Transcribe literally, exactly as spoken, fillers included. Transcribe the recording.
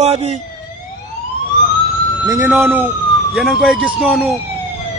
Bi mi ngi noonu, yéen a ngi koy gis noonu.